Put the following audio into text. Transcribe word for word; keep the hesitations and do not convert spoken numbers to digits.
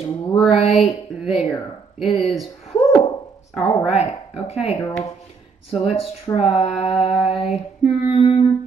Right there. It is, whew, all right. Okay, girl. So let's try, hmm.